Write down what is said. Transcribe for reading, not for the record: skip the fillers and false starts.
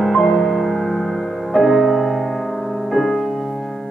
(no speech)